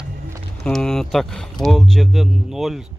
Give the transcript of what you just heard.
Так, могул жерде 0.